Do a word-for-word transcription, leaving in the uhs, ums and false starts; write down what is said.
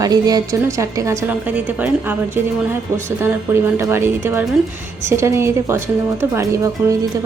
বাড়িয়ে দেওয়ার জন্য চারটে কাঁচা লঙ্কা দিতে পারেন। আবার যদি মনে হয় পোস্ত দানার পরিমাণটা বাড়িয়ে দিতে পারবেন, সেটা নিয়ে যেতে পছন্দ মতো বাড়িয়ে বা কমিয়ে দিতে।